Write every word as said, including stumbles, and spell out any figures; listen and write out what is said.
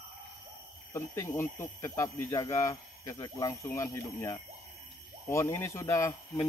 Penting untuk tetap dijaga kelangsungan hidupnya. Pohon ini sudah.